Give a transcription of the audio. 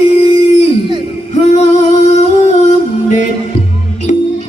ห้ามเด็ด